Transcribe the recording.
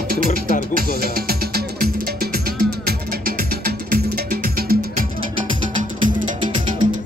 Tar kuko da.